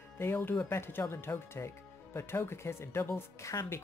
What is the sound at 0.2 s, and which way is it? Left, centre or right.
Speech, left.